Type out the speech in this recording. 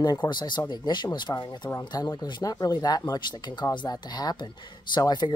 And then, of course, I saw the ignition was firing at the wrong time. Like, there's not really that much that can cause that to happen. So I figured